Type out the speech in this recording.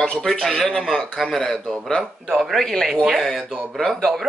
Ako pričaš ženama, kamera je dobra. Dobro, i lep je. Boja je dobra. Dobro.